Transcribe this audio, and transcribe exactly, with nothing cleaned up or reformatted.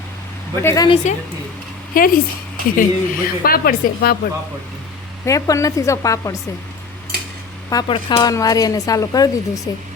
બટેકાની છે? હેની છે? પાપડ છે, પાપડ. વેફર નથી, જો પાપડ છે. પાપડ ખાવાનું આર્યને ચાલુ કરી દીધું છે.